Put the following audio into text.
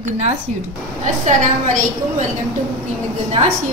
Gulnaz YouTube. Assalamu alaikum, welcome to Cooking with Gulnaz.